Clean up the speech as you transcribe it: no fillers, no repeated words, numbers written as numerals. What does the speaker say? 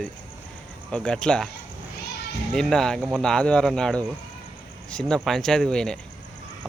ఒక గట్ల నిన్న మొన్న ఆదివారం నాడు చిన్న పంచాయతీ పోయినాయి.